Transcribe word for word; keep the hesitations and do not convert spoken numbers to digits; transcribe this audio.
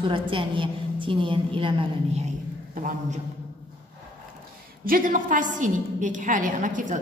الصورة الثانية اثنين إلى ما لا نهاية، طبعا موجب. جد المقطع السيني بهيك حالة أنا كيف؟